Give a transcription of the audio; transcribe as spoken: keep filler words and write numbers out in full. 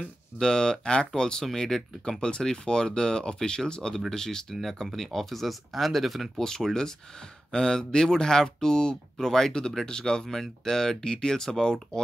The act also made it compulsory for the officials or the British East India Company officers and the different post holders. Uh, they would have to provide to the British government the details about all.